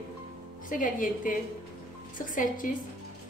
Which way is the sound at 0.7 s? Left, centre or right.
Centre.